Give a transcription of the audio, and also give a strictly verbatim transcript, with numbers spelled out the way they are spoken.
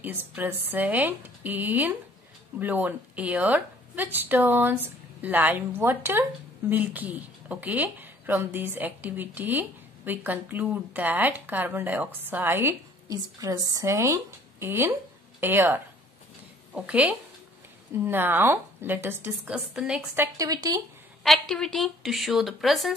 Is present in blown air, which turns lime water milky. Okay, from this activity we conclude that carbon dioxide is present in air. Okay, now let us discuss the next activity. Activity to show the presence.